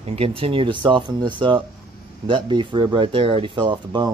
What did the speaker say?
And continue to soften this up. That beef rib right there already fell off the bone.